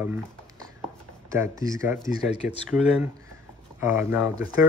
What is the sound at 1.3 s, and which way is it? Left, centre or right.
Speech, centre.